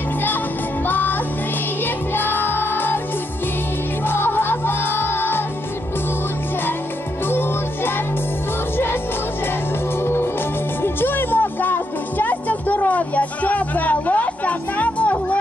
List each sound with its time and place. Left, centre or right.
0.8 s music: left
4.1 s music: left
7.2 s music: left
10.8 s music: left